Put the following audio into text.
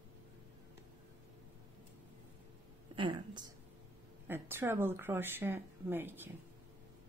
And a treble crochet making.